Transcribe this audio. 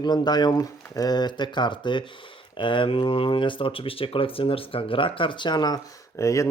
Wyglądają te karty. Jest to oczywiście kolekcjonerska gra karciana.